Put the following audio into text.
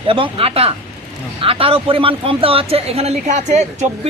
এবং আটারও পরিমাণ কম দেওয়া আছে। এখানে লেখা আছে 24।